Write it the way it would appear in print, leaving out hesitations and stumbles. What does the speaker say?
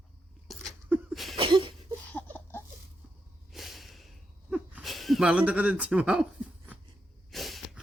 ভালো দেখা যাচ্ছে বাবা।